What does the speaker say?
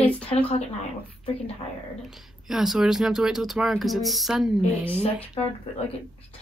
It's 10 o'clock at night. We're freaking tired. Yeah, so we're just gonna have to wait till tomorrow because it's Sunday. It's such bad, but like it.